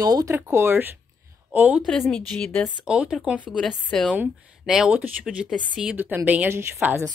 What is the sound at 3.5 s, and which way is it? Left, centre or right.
Speech, centre.